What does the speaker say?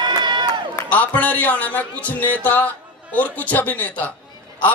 अपने हरियाणा में कुछ नेता और कुछ अभिनेता।